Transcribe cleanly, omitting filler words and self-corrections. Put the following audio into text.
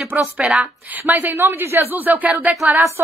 Prosperar. Mas em nome de Jesus eu quero declarar